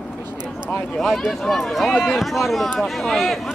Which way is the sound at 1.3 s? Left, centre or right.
Centre.